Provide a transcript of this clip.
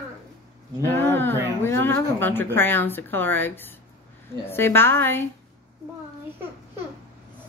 No, crayons. We don't have a bunch of crayons to color eggs. Yeah. Say bye. Bye.